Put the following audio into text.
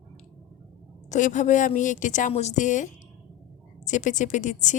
তো এভাবে আমি একটি চামচ দিয়ে চেপে চেপে দিচ্ছি।